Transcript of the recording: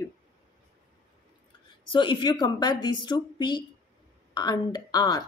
So if you compare these two, P and R.